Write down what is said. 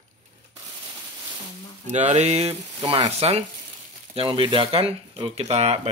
Dari kemasan yang membedakan, kita.